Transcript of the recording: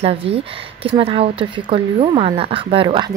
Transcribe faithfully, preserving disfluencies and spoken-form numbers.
La Vie. كيف ما تعودتوا في كل يوم عنا اخبار واحداث.